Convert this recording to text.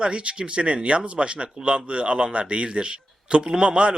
Hiç kimsenin yalnız başına kullandığı alanlar değildir. Topluma mal